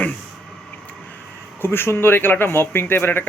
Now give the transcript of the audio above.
খুবই সুন্দর এই কালারটা, মপিং টাইপের একটা।